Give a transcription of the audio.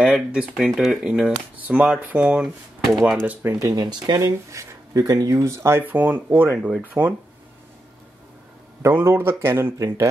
Add this printer in a smartphone for wireless printing and scanning. You can use iPhone or Android phone. Download the Canon Printapp.